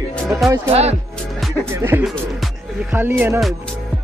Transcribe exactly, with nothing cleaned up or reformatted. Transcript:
बताओ इसके बारे में। ये खाली है ना।